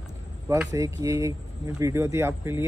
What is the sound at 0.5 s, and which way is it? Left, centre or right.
Speech, centre.